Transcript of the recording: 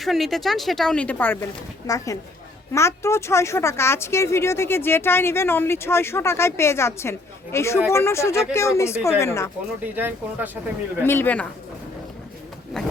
নিতে চান সেটাও নিতে পারবেন। দেখেন মাত্র 600 টাকা। আজকের ভিডিও থেকে যেটাই নেবেন অনলি 600 টাকায় পেয়ে যাচ্ছেন। এই সুবর্ণ সুযোগ কেউ মিস করবেন না। কোনো ডিজাইন কোনোটার সাথে মিলবে না। মিলবে না।